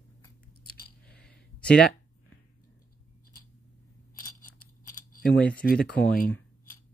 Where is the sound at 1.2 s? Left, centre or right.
Centre.